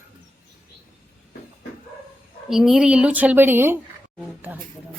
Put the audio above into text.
ಈಗ ನೀರು ಇಲ್ಲೂ ಚೆಲ್ಬೇಡಿ. ಊಟ.